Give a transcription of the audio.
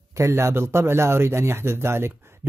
كلا، بالطبع لا أريد أن يحدث ذلك.